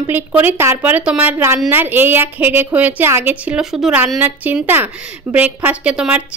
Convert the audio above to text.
Complete করি, তারপরে তোমার রান্নার এই এক হেডেক হয়েছে। আগে ছিল শুধু রান্নার চিন্তা, ব্রেকফাস্টে তোমার।